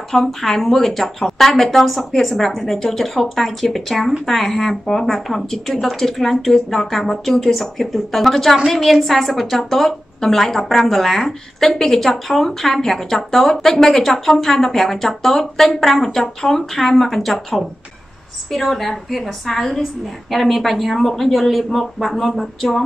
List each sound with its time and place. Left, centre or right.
0.1 s a woman's voice: centre